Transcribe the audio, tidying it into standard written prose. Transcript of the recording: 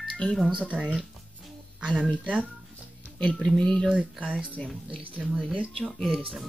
Y vamos a traer a la mitad el primer hilo de cada extremo, del extremo derecho y del extremo.